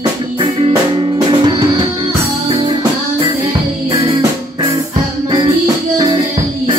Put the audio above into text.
Oh, I'm an alien. I'm a legal alien.